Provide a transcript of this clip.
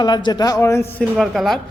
Colour, যেটা orange silver colour.